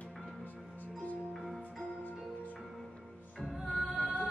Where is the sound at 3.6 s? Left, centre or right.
Centre.